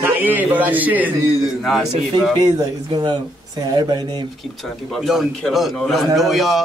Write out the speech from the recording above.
Nah, yeah, bro, that shit. It's a Not me, bro. fake page, like, it's going around saying everybody's name. Keep telling people I'm trying to kill them and all that. We don't know y'all.